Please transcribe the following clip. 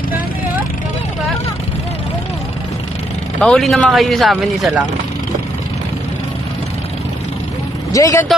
Pahuli naman kayo sa amin, isa lang. Jay, ganito.